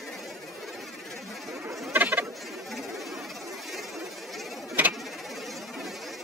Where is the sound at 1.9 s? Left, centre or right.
Right.